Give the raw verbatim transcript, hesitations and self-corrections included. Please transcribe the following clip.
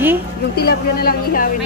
Yung tilapia na lang ihawin.